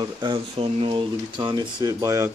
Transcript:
En son ne oldu? Bir tanesi bayağı